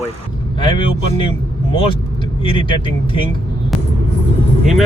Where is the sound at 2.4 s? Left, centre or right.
Centre.